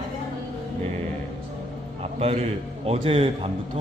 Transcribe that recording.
네, 아빠를 어제 밤부터.